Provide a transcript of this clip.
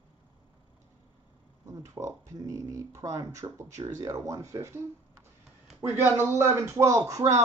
11-12 Panini Prime Triple Jersey out of 150. We've got an 11-12 Crown.